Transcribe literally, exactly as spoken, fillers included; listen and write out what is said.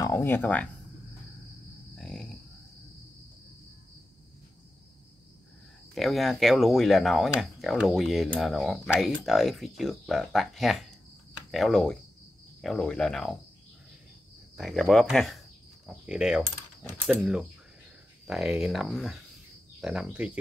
Nổ nha các bạn. Đấy. Kéo kéo lùi là nổ nha, kéo lùi gì là nổ, đẩy tới phía trước là tắt ha, kéo lùi, kéo lùi là nổ. Tay ra bóp ha, một cái đeo tinh luôn, tay nắm, tay nắm phía trước.